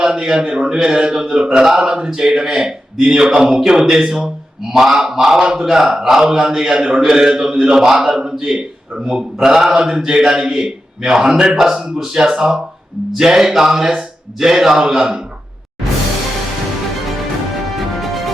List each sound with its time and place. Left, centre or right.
0.0 s a man's voice: centre